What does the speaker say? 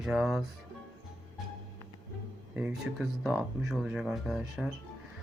Yapacağız. Yüksek hızı da 60 olacak arkadaşlar.